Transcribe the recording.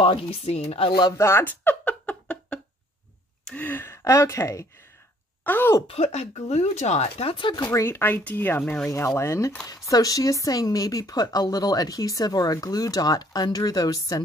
Foggy scene. I love that. Okay. Oh, put a glue dot. That's a great idea, Maryellen. So she is saying maybe put a little adhesive or a glue dot under those